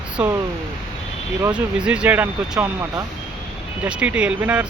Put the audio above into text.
So ఈరోజు visit చేయడానికి వచ్చాం అనమాట. జస్ట్ ఇటు ఎల్బీ నగర్.